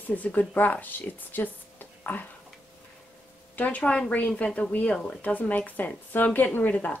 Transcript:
This is a good brush. It's just, don't try and reinvent the wheel. It doesn't make sense. So I'm getting rid of that.